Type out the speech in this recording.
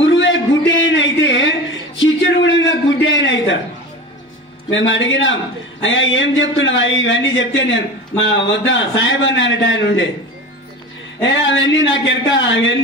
గురువే గుడ్డి ఆయన అయితే శిష్యుడు కూడా గుడ్డి ఆయన అవుతాడు. మేము అడిగినాం, అయ్యా ఏం చెప్తున్నావు ఇవన్నీ చెప్తే నేను మా వద్ద సాహెబ్ అని అనేట ఆయన ఉండే, ఏ అవన్నీ నాకు ఎరక, అవన్నీ.